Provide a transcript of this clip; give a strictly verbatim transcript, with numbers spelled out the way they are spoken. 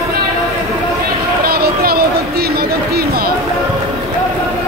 Bravo, bravo, continua, continua.